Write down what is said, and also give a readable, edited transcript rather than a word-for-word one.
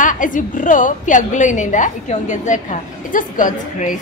As you grow, pia glow inaenda ikiongezeka. It's just God's grace.